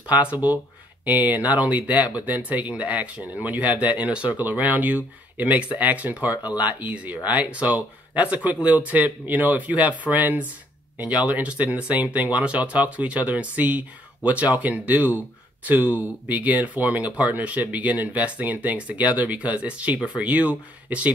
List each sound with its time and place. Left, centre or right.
0.0 s speech: centre